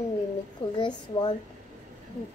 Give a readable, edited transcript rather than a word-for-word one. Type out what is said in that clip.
We make this one.